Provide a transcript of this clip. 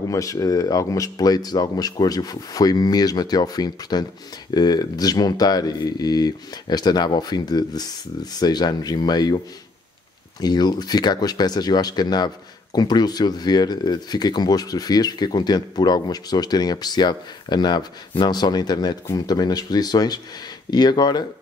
Algumas plates de algumas cores, foi mesmo até ao fim, portanto, desmontar e esta nave ao fim de 6 anos e meio e ficar com as peças. Eu acho que a nave cumpriu o seu dever, fiquei com boas fotografias, fiquei contente por algumas pessoas terem apreciado a nave, não só na internet como também nas exposições, e agora.